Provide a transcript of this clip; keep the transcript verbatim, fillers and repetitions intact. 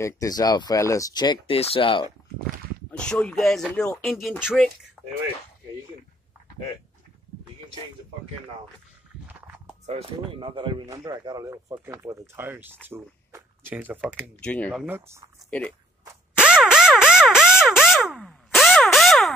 Check this out, fellas. Check this out. I'll show you guys a little Indian trick. Hey, wait. Yeah, you can. Hey, you can change the fucking. Um. Sorry, wait. Now that I remember, I got a little fucking for the tires to change the fucking Junior lug nuts. Hit it.